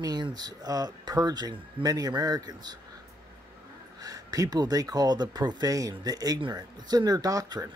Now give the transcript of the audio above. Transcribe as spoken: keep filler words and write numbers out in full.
Means uh, purging many Americans. People they call the profane, the ignorant. It's in their doctrine.